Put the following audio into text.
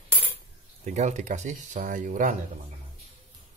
Tinggal dikasih sayuran ya teman-teman.